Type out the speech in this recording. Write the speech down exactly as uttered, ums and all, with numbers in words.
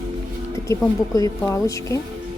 Такі бамбукові палички.